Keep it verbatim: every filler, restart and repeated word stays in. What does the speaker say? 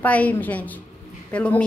Aí, gente, pelo